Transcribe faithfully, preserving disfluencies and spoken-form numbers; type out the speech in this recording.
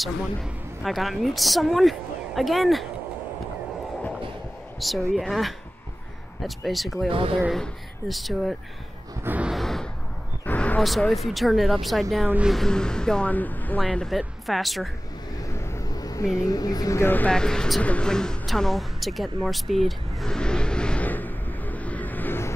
Someone. I gotta mute someone again. So yeah, that's basically all there is to it. Also, if you turn it upside down, you can go on land a bit faster. Meaning you can go back to the wind tunnel to get more speed.